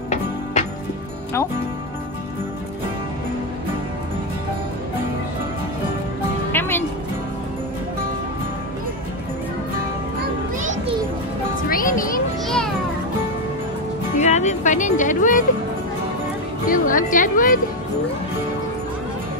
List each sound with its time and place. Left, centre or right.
6.5 s music: centre
11.7 s music: left
14.1 s music: left
16.6 s music: left